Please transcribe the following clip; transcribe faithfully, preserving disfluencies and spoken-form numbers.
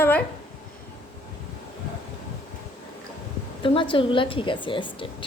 আবার তোমার চুলগুলা ঠিক আছে, স্ট্রেট।